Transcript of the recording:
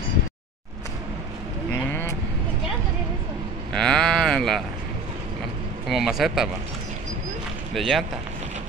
Ah, como maceta, va. De llanta.